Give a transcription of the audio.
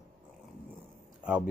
I'll be